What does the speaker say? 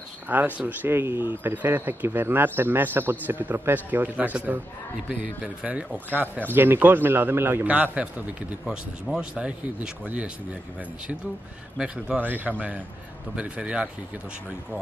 Άρα στην ουσία η περιφέρεια θα κυβερνάται μέσα από τις επιτροπές και όχι μέσα από το. Η περιφέρεια, Γενικώς μιλάω, δεν μιλάω για μένα. Κάθε αυτοδιοικητικός θεσμός θα έχει δυσκολίες στη διακυβέρνησή του. Μέχρι τώρα είχαμε τον Περιφερειάρχη και το συλλογικό.